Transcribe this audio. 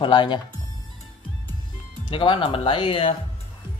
Play nha. Nếu các bác nào mình lấy.